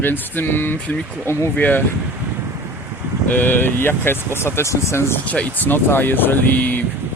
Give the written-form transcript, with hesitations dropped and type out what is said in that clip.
Więc w tym filmiku omówię, jaka jest ostateczny sens życia i cnota, jeżeli